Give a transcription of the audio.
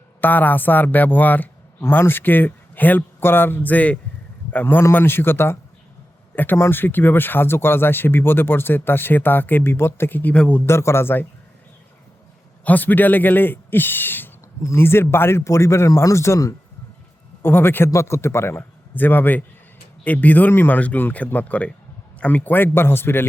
তার আচার ব্যবহার, মানুষকে হেল্প করার যে মন মানসিকতা, একটা মানুষকে কীভাবে সাহায্য করা যায়, সে বিপদে পড়ছে, তাকে বিপদ থেকে কীভাবে উদ্ধার করা যায়। হসপিটালে গেলে ইস, নিজের বাড়ির পরিবারের মানুষজন ওভাবে খেদমত করতে পারে না যেভাবে এই বিধর্মী মানুষগুলো খেদমত করে। আমি কয়েকবার হসপিটালে।